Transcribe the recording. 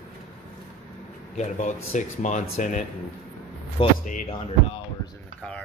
Got about 6 months in it and close to 800 hours in the car.